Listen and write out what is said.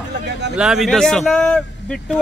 ला भी दसो। बिट्टू।